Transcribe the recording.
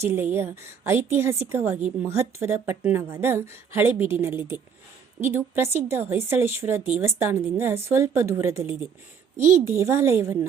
ಜಿಲ್ಲೆಯ ಐತಿಹಾಸಿಕವಾಗಿ ಮಹತ್ವದ ಪಟ್ಟಣವಾದ ಹಳೆಬೀಡಿನಲ್ಲಿದೆ. ಇದು ಪ್ರಸಿದ್ಧ ಹೊಯ್ಸಳೇಶ್ವರ ದೇವಸ್ಥಾನದಿಂದ ಸ್ವಲ್ಪ ದೂರದಲ್ಲಿದೆ. ಈ ದೇವಾಲಯವನ್ನು.